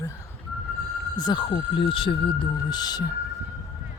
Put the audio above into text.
Захоплююче видовище.